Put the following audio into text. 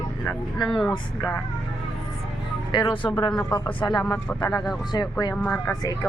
Nanguhusga. Pero sobrang napapasalamat po talaga ako sa iyo, Kuya Mar, kasi ikaw.